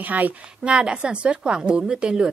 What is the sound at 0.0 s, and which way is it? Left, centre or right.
Speech, right.